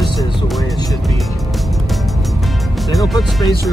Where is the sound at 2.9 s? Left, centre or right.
Centre.